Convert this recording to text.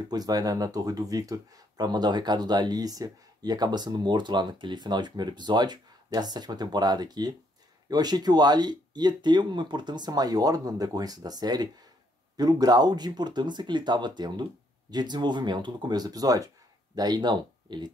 Depois vai na torre do Victor para mandar o recado da Alicia e acaba sendo morto lá naquele final de primeiro episódio dessa sétima temporada aqui. Eu achei que o Ali ia ter uma importância maior na decorrência da série pelo grau de importância que ele estava tendo de desenvolvimento no começo do episódio. Daí não, ele